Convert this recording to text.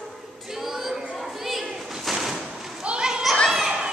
2, 3.